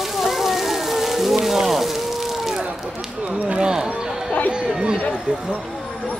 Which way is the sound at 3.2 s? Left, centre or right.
Right.